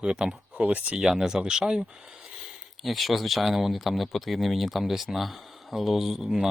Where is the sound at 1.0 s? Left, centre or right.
Centre.